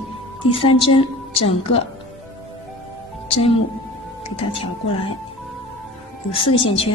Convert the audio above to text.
第三针整个针母给它调过来，有4个线圈。